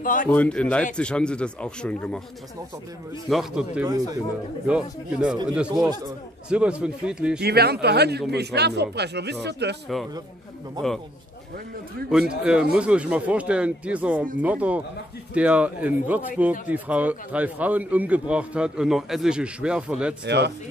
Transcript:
Und in Leipzig haben sie das auch schon gemacht. Nach der Demo, genau. Ja, genau. Und das war sowas von friedlich. Die werden behandelt wie Schwerverbrecher, wisst ihr das? Ja. Ja. Und muss man sich mal vorstellen, dieser Mörder, der in Würzburg die drei Frauen umgebracht hat und noch etliche schwer verletzt hat.